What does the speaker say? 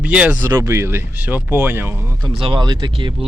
Об'їзд зробили, все поняв. Ну там завали такі були.